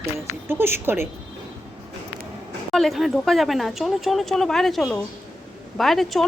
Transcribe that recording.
গেছে টুকুস করে। চল, এখানে ঢোকা যাবে না, চলো চলো চলো, বাইরে চলো, বাইরে চলো।